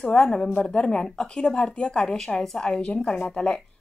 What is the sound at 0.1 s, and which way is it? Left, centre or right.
A woman's voice, centre.